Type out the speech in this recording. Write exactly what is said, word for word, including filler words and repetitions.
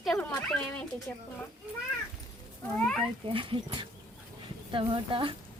Vegetable మొత్తం ఏమేంటి చెప్పమ్మా. వంకాయ, క్యారెట్, టమాటా.